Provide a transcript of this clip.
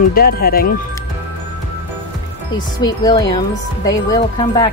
Deadheading these Sweet Williams, they will come back